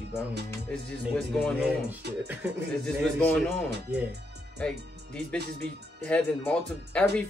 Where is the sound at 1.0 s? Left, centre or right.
Centre.